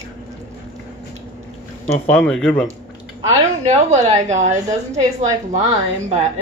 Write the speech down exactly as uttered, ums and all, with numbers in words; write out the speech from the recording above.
Oh, finally a good one. I don't know what I got. It doesn't taste like lime, but.